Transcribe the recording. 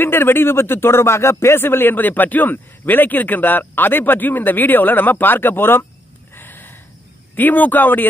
Cylinder வெடி விபத்து தொடர்பாக பேசவில்லை என்பதை பற்றியும் விளக்கியிருக்கின்றார். அதை பற்றியும் இந்த வீடியோவில் நம்ம பார்க்க போறோம். திமுகவுடைய